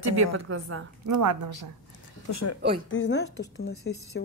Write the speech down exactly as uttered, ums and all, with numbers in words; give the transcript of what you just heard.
Тебе под глаза. Ну ладно уже. Слушай, Ой. Ты знаешь то, что у нас есть всего